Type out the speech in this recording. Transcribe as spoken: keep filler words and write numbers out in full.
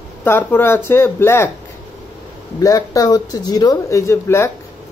তারপরে আছে ব্ল্যাক, ব্ল্যাকটা হচ্ছে জিরো, এই যে ব্ল্যাক।